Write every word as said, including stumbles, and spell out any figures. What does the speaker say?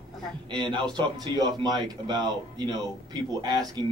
Okay. And I was talking to you off mic about, you know, people asking.